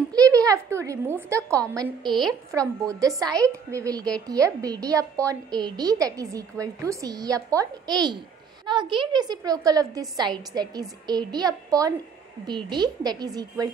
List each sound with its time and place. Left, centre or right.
0.1 s a woman's voice: centre